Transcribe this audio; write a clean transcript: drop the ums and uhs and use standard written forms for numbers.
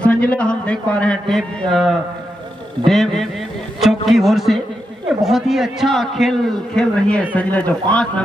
संजला हम देख पा रहे हैं टेप देव चौक की ओर से। ये बहुत ही अच्छा खेल खेल रही है संजला, जो 5।